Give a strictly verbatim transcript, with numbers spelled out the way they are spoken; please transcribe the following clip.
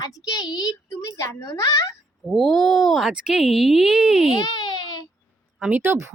আজকে ঈদ, তুমি জানো না? ও, আজকে ঈদ। হ্যাঁ। আমি তো।